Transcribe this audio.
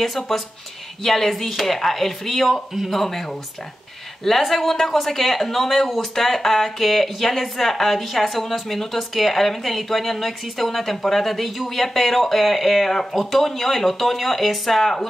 Eso pues ya les dije, el frío no me gusta. La segunda cosa que no me gusta, que ya les dije hace unos minutos que realmente en Lituania no existe una temporada de lluvia, pero el otoño es